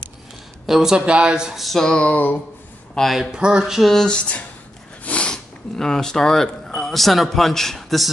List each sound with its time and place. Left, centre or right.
0.7 s speech: centre
1.6 s a sound: centre; by 2.4 s left
2.9 s speech: centre
5.0 s speech: centre